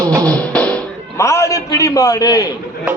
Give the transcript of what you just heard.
மாடு பிடி மாடு.